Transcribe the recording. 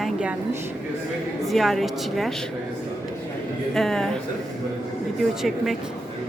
Gelmiş ziyaretçiler. Video çekmek.